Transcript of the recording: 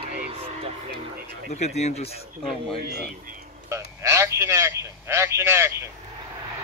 Look at the interest. Oh my god. Action, action, action, action.